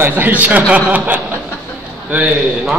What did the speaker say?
会使食。对，然。